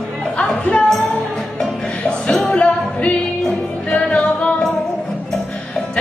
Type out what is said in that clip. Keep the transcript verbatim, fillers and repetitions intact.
À pleurs sous la pluie de novembre.